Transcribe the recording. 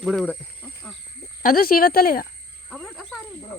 ഇവിടെ ഇവിടെ. അത് ശിവത്തലയാ. അവിടെ സാരമില്ല.